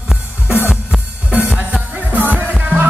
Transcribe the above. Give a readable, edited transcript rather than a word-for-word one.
อาจารย์ให้ต่อด้วยกัน